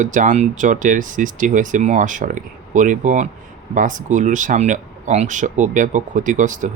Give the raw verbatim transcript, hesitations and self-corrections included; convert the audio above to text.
যানজটের সৃষ্টি হয়েছে মহাসড়কে। পরিবহন বাসগুলোর সামনের অংশও ব্যাপক ক্ষতিগ্রস্ত।